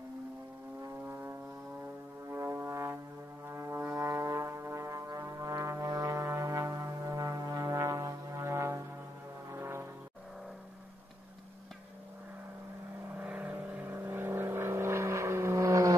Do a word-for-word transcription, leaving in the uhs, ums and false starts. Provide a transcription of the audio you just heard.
(no speech)